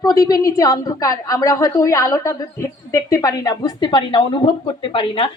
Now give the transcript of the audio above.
প্রদীপের নিচে অন্ধকার, আমরা হয়তো ওই আলোটা দেখতে পারি না, বুঝতে পারি না, অনুভব করতে পারি না।